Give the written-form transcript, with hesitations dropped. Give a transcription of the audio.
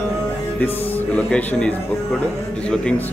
This location is booked. It is looking.